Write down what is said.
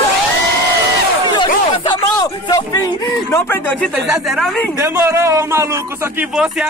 E hoje passa mal, seu fim não perdeu de 2-0 a mim. Demorou, maluco, só que você é